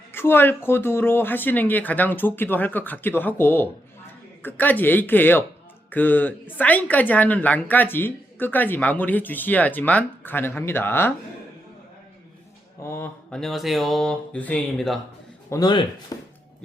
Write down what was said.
QR코드로 하시는 게 가장 좋기도 할 것 같기도 하고, 끝까지 AK 에업 그 사인까지 하는 란까지 끝까지 마무리해 주셔야지만 가능합니다. 안녕하세요. 유수영입니다. 오늘